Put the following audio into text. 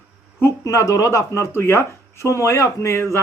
হুকনা দরদ আপনার তুইয়া সময়ে আপনি।